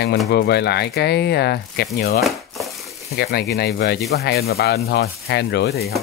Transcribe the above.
Mình vừa về lại cái kẹp nhựa. Cái kẹp này kỳ này về chỉ có 2 inch và 3 inch thôi, 2 inch rưỡi thì không.